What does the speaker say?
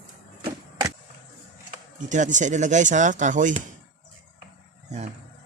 Dito natin siya ilalagay sa kahoy. Yan.